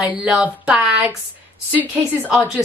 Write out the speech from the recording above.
I love bags. Suitcases are just